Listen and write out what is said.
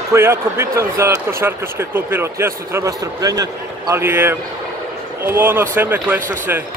Koji je jako bitan za košarkaški klub Pirot. Jeste, treba strpljenje, ali je ovo ono seme koje se